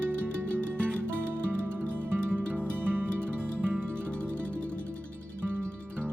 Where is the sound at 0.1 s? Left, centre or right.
Right.